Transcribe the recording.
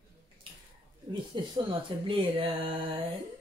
Hvis det er sånn at det blir.